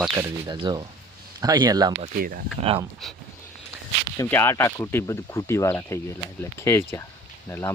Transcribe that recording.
કરી દીધા. જો અહીંયા લાંબા કર્યા આમ, કેમ કે આટા ખૂટી બધું ખૂટીવાળા થઈ ગયેલા એટલે ખેંચ્યા ને લાંબા.